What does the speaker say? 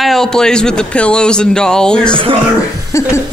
Kyle plays with the pillows and dolls. Brother.